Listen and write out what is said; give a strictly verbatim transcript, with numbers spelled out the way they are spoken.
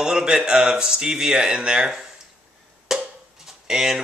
A little bit of stevia in there. And